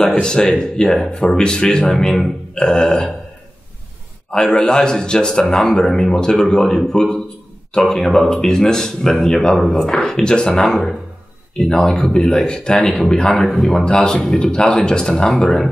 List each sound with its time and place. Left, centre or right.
0.2 s a man's voice: centre
4.3 s a man's voice: centre